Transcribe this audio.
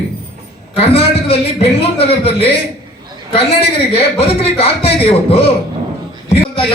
ಕರ್ನಾಟಕದಲ್ಲಿ ಬೆಂಗಳೂರು ನಗರದಲ್ಲಿ ಕನ್ನಡಿಗರಿಗೆ ಬದುಕಲಿಕ್ಕೆ ಆಗ್ತಾ ಇದೆ ಇವತ್ತು.